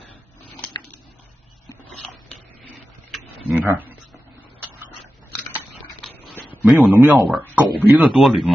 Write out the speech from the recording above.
你看，没有农药味儿，狗鼻子多灵。